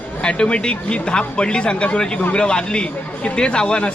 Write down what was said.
Automatic ही धाप पडली, संकासुराची घुंगरं वाजली की तेच आव्हान असतं.